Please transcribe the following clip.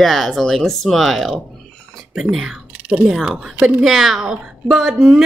Dazzling smile. But now, but now, but now, but